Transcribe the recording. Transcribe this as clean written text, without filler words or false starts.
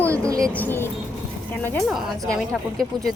ফুল তুলেছি। কেন জানো? আজকে আমি ঠাকুরকে পুজো।